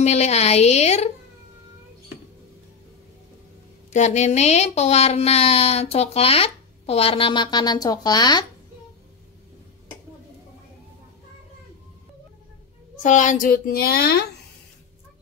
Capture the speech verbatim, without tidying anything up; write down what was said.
Mililiter air. Dan ini pewarna coklat, pewarna makanan coklat. Selanjutnya.